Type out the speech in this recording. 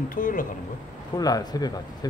토요일 날 가는 거야? 토요일 날 새벽 가지.